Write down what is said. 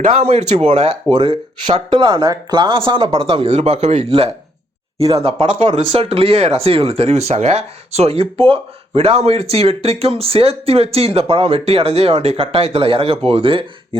விடாமுயற்சி போல ஒரு ஷட்டிலான கிளாஸான படத்தை அவங்க எதிர்பார்க்கவே இல்லை. இது அந்த படத்தோட ரிசல்ட்லேயே ரசிகர்கள் தெரிவிச்சாங்க. ஸோ இப்போது விடாமுயற்சி வெற்றிக்கும் சேர்த்து வச்சு இந்த படம் வெற்றி அடைஞ்சே வேண்டிய கட்டாயத்தில் இறங்க போகுது.